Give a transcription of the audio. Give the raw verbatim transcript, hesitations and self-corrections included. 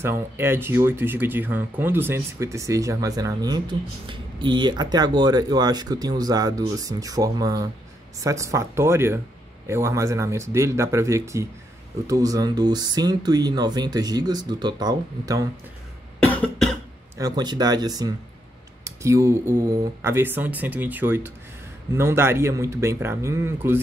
É a de oito gigas de RAM com duzentos e cinquenta e seis de armazenamento. E até agora eu acho que eu tenho usado assim de forma satisfatória é o armazenamento dele. Dá pra ver aqui, eu tô usando cento e noventa gigas do total, então é uma quantidade assim que o, o, a versão de cento e vinte e oito não daria muito bem pra mim. Inclusive